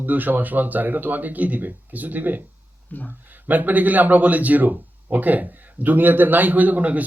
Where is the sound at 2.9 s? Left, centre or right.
Left.